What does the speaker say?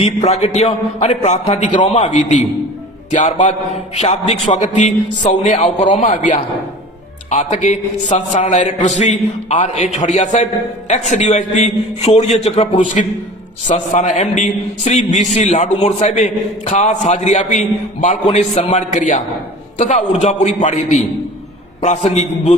દીપ પ્રાગટ્ય અને પ્રાર્થનાથી કરવામાં આવી હતી. ત્યારબાદ શાબ્દિક સ્વાગતથી સૌને આવકારવામાં આવ્યા. આ તકે સંસ્થાના director Shri RH. હડિયા સાહેબ, એક્સ ડીવાયએસપી, શૌર્ય ચક્ર પુરસ્કૃત, સંસ્થાના એમડી શ્રી બીસી લાડુમોર સાહેબે ખાસ હાજરી આપી બાળકોને સન્માનિત કર્યા તથા ઉર્જા પૂરી પાડી હતી. પ્રાસંગિક.